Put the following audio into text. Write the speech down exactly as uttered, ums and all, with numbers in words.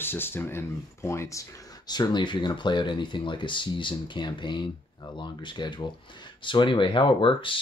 System and points. Certainly if you're gonna play out anything like a season campaign, a longer schedule. So anyway, how it works.